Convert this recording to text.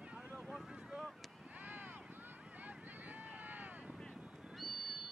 Annabelle, watch this girl.